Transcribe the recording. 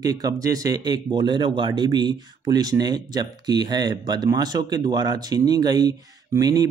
के कब्जे से एक बोलेरो गाड़ी भी पुलिस ने जब्त की है। बदमाशों के द्वारा छीनी गई मिनी।